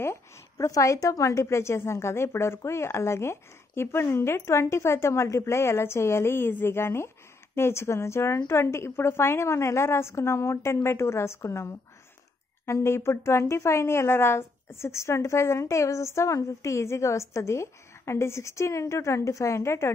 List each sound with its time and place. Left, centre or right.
0.0 s a woman's voice: left
0.7 s a woman's voice: left